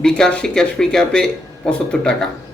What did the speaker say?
বিকাশে ক্যাশ পিকআপে 75 টাকা।